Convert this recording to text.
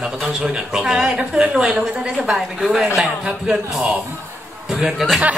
เราก็ต้องช่วยกันโปรโมท ใช่ถ้าเพื่อนรวยเราก็จะได้สบายไปด้วย แต่ถ้าเพื่อนผอมเพื่อนก็จะ